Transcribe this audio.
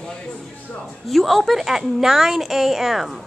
You open at 9 a.m.